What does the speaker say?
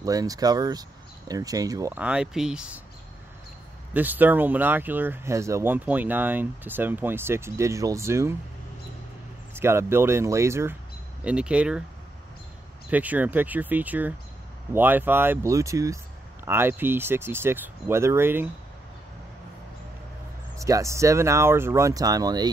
Lens covers, interchangeable eyepiece. This thermal monocular has a 1.9 to 7.6 digital zoom. It's got a built-in laser indicator, picture-in-picture feature, Wi-Fi, Bluetooth, IP66 weather rating. It's got 7 hours of runtime on the